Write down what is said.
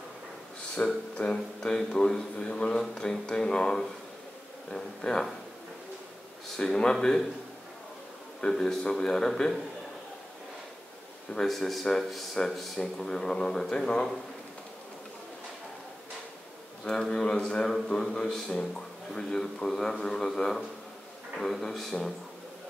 72,39 MPa. Sigma B, PB sobre área B, que vai ser 775,99, 0,0225 dividido por 0,0225.